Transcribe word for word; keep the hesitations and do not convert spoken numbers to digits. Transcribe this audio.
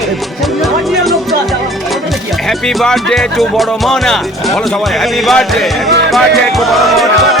Happy birthday to বড় মনা বলো সবাই, happy birthday, happy birthday to বড় মনা।